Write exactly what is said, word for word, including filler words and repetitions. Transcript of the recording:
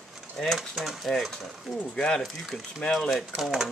Excellent, excellent. Ooh, God, if you can smell that corn.